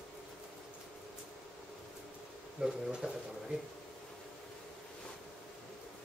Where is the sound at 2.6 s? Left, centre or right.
Centre.